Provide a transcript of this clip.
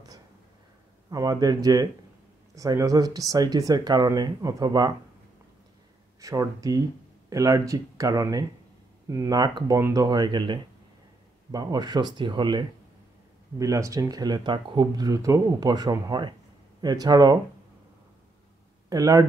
আমাদের যে সাইনোসাইটিসের কারণে অথবা সর্দি অ্যালার্জিক কারণে নাক বন্ধ হয়ে গেলে বা অস্বস্তি হলে বিলাস্টিন খেলে তা খুব দ্রুত উপশম হয়। এছাড়াও।